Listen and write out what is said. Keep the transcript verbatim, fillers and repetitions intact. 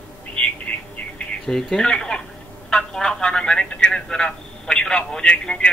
ठीक ठीक ठीक ठीक। ठीक है। थोड़ा सा ना मैंने कहा जरा मशवरा हो जाए क्योंकि।